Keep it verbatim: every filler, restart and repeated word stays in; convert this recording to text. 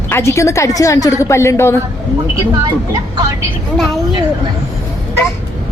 അജിക്കൊന്ന് കടിച്ചു കാണിച്ചു കൊടുക്ക് പല്ലുണ്ടോന്ന്.